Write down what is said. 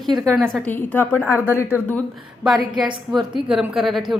खीर करण्यासाठी इथं आपण अर्धा लिटर दूध बारीक गॅसवरती गरम करायला ठेवलं.